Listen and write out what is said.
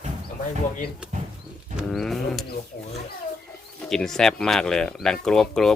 เอามาให้วัวกิน อืม อยู่กับปู่เลย กินแซ่บมากเลย ดังกรวบกรวบ